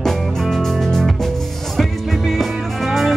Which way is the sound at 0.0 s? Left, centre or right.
Centre.